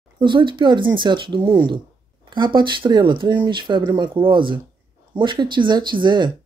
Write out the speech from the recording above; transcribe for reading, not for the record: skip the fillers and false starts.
Os 8 piores insetos do mundo. Carrapato estrela, transmite febre maculosa. Mosca tizé-tizé,